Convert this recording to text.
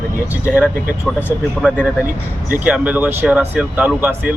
याची जाहिरात एका छोट्याशा पेपरला देण्यात आली, जे की अंबाजोगाई शहर असेल, तालुका असेल.